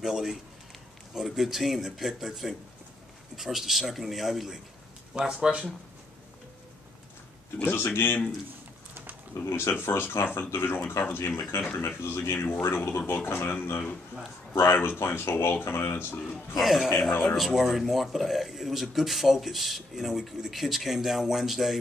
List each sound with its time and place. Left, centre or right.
0.0 s speech: centre
5.1 s speech: centre
7.6 s speech: left
9.5 s speech: left
12.4 s speech: left
14.5 s speech: left
16.2 s speech: centre